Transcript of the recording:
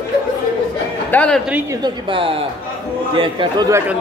Dollar drink is nog ba. Yes, ka todo.